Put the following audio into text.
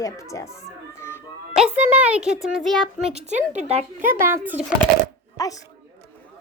Yapacağız. Esneme hareketimizi yapmak için bir dakika, ben tripod. Ay.